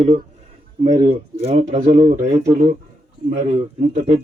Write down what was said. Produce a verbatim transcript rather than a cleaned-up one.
మరియు గ్రామ ప్రజలు, రైతులు మరియు ఇంత పెద్ద.